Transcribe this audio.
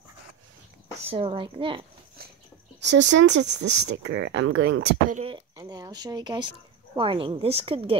So like that. So since it's the sticker, I'm going to put it and then I'll show you guys. Warning, this could get